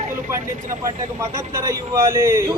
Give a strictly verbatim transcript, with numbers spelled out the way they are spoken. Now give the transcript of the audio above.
రైతులు పండించిన పంటకు మద్దతు ధర ఇవ్వాలి.